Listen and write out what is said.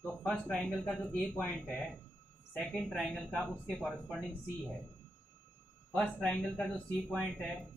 तो first triangle का जो ए पॉइंट है, सेकंड ट्राइंगल का उसके कॉरेस्पॉन्डिंग सी है। फर्स्ट ट्राइंगल का जो सी पॉइंट है,